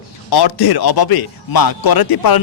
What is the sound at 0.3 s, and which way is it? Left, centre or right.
A man's voice, left.